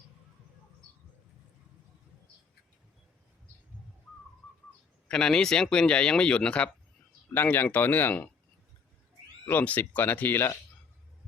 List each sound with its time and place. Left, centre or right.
5.0 s speech: centre
7.3 s speech: left
9.5 s speech: left